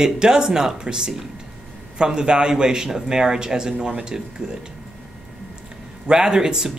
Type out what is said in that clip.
It does not proceed from the valuation of marriage as a normative good. Rather, it